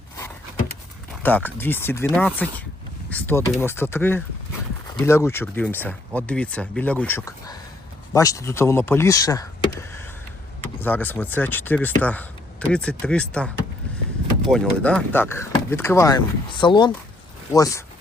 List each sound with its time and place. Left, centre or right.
1.2 s speech: centre
10.8 s speech: centre
14.5 s speech: centre